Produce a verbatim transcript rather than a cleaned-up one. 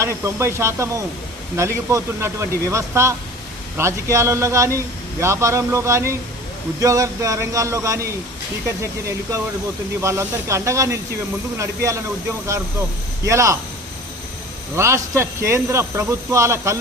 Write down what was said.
కానీ తొంభై శాతము నలిగిపోతున్నటువంటి వ్యవస్థ రాజకీయాలలో కానీ, వ్యాపారంలో కానీ, ఉద్యోగ రంగాల్లో కానీ వీకర్ సెక్షన్ ఎలుకబడిపోతుంది. వాళ్ళందరికీ అండగా నిలిచి మేము ముందుకు నడిపించాలనే ఉద్యమకారంతో ఎలా రాష్ట్ర కేంద్ర ప్రభుత్వాల కళ్ళు.